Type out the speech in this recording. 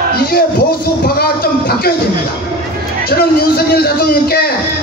이제 보수파가 좀 바뀌어야 됩니다. 저는 윤석열 대통령께.